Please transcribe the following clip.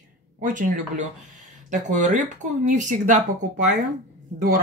Очень люблю такую рыбку. Не всегда покупаю. Дорого.